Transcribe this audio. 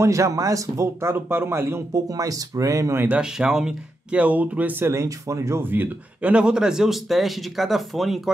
Fone já mais voltado para uma linha um pouco mais premium aí da Xiaomi, que é outro excelente fone de ouvido. Eu ainda vou trazer os testes de cada fone em qual